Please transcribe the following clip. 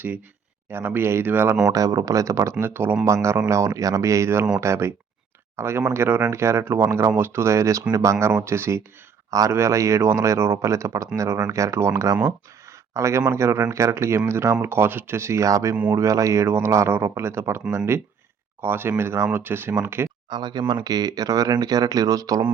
85,150 రూపాయలు అయితే పడుతుంది. తులం బంగారం 85,150. అలాగే మనకి 22 క్యారెట్లు 1 గ్రామ్ వస్తువు తయారు చేసుకునే బంగారం వచ్చేసి 6,720 రూపాయలు అయితే పడుతుంది 22 క్యారెట్లు 1 గ్రాము. అలాగే మనకి 22 క్యారెట్లు 8 గ్రాముల కాసు వచ్చేసి 53,760 రూపాయలు అయితే పడుతుందండి. కాసు 8 గ్రాములు వచ్చేసి మనకి. అలాగే మనకి 22 క్యారెట్లు ఈరోజు తులం.